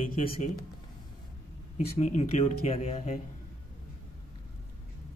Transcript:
तरीके से इसमें इंक्लूड किया गया है।